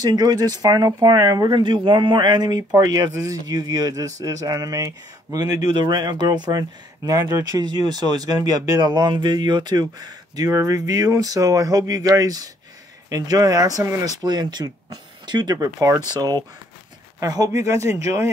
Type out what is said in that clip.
Enjoy this final part, and we're gonna do one more anime part. Yes, this is Yu-Gi-Oh! This is anime. We're gonna do the Rent a Girlfriend Nandroid Chizuru, so it's gonna be a bit of a long video to do a review. So I hope you guys enjoy. Actually, I'm gonna split into two different parts, so I hope you guys enjoy.